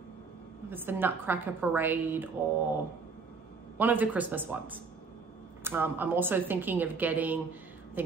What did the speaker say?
If it's the Nutcracker Parade or one of the Christmas ones. I'm also thinking of getting, I think